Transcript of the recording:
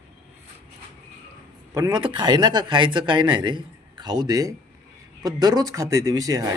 पण मग तर खाय ना का खायचं काय नाही रे, खाऊ दे, पण दररोज खाते ते विषय हा.